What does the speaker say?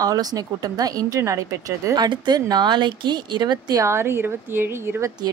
ஆலோசனை கூட்டம் தான் இன்று நடைபெற்றது. அடுத்து நாளைக்கு 26, 27, 28.